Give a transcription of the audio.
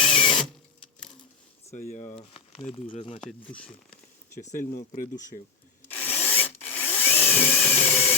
Це я не дуже, значить, душив. Чи сильно придушив.